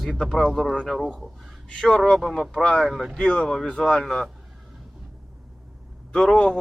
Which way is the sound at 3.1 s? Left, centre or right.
Centre.